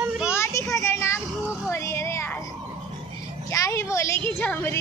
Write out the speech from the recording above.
बहुत ही खतरनाक धूप हो रही है रे यार, क्या ही बोलेगी झमरी।